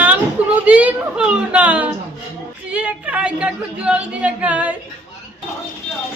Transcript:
কোনোদিন হলো না। দিয়ে খায় কাকু, জল দিয়ে খায়।